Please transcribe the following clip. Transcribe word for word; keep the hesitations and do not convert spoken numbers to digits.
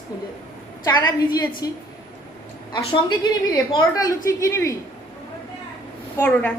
স্কুলে চানা ভিজিয়েছি। আর সঙ্গে কি নিবি রে? পরোটা, লুচি কি নিবি? পরোটা।